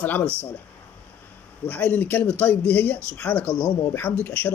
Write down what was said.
العمل الصالح. وراح قايل ان الكلمة الطيب دي هي سبحانك اللهم وبحمدك اشهد.